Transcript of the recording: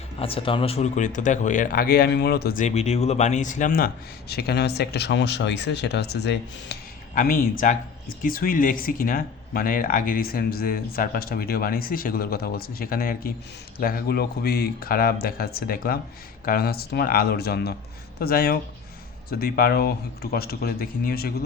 আচ্ছা, তো আমরা শুরু করি। তো দেখো, এর আগে আমি মূলত যে ভিডিওগুলো বানিয়েছিলাম না, সেখানে হচ্ছে একটা সমস্যা হয়েছে। সেটা হচ্ছে যে আমি যা কিছুই লেখছি কিনা, মানে এর আগে রিসেন্ট যে 4-5টা ভিডিও বানিয়েছি সেগুলোর কথা বলছি, সেখানে আর কি লেখাগুলো খুবই খারাপ দেখাচ্ছে দেখলাম, কারণ হচ্ছে তোমার আলোর জন্য। তো যাই হোক, যদি পারো একটু কষ্ট করে দেখে নিও সেগুলো।